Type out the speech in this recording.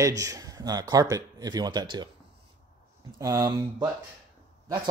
Edge carpet if you want that too. But that's